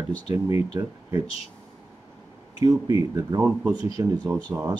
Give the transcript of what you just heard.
That is 10 meter H. QP, the ground position is also asked.